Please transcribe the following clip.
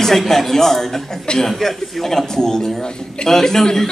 Big backyard. Yeah. I got a pool there. I can. No,